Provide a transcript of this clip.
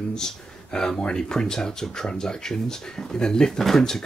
Or any printouts of transactions. You then lift the printer